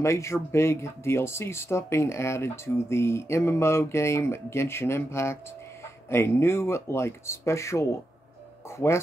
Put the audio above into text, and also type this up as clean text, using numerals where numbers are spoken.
Major big DLC stuff being added to the MMO game Genshin Impact. A new, like, special quest.